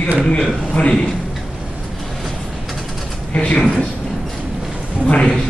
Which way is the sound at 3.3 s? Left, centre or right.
Left.